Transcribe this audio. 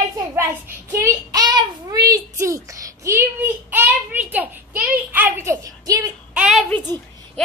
I said rice. Give me everything. Give me everything. Give me everything. Give me everything.